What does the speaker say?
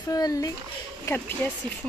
Les 4 pièces.